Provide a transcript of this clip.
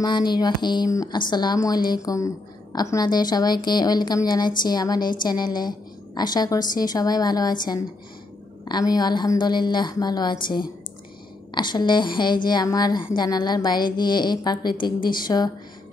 রহিম। আসসালামু আলাইকুম। আপনাদের সবাইকে welcome জানাচ্ছি আমার এই চ্যানেলে। আশা করছি সবাই ভালো আছেন। আমিও আলহামদুলিল্লাহ ভালো আছি। আসলে এই যে আমার জানালার বাইরে দিয়ে এই প্রাকৃতিক দৃশ্য।